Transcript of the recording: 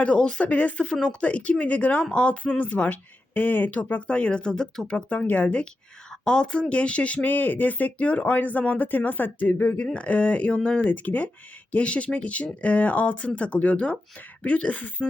Olsa bile 0,2 miligram altınımız var. Topraktan yaratıldık, topraktan geldik. Altın gençleşmeyi destekliyor. Aynı zamanda temas ettiği bölgenin iyonlarına da etkili. Gençleşmek için altın takılıyordu. Vücut ısısını